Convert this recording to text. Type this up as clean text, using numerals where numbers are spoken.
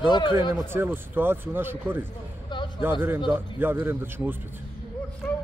Preokrenemo cijelu situaciju u našu korist. Ja vjerujem da ćemo uspjeti.